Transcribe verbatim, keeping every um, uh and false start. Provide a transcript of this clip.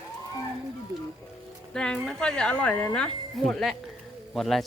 แตงไม่ค่อยจะอร่อยเลยนะ หมดแล้ว หมดแล้ว